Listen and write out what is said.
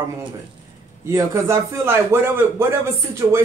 Moving. Yeah, because I feel like whatever situation.